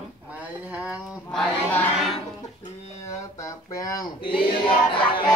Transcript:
Mayhaṃ. Mayhaṃ. Dātabbaṃ. Dātabbaṃ.